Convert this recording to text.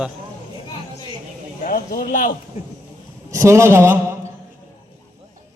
जोर लाव. 16 धावा.